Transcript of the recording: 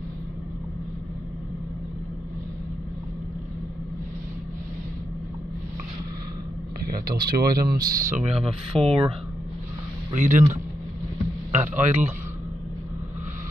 Pick out those two items. So we have a 4 reading at idle.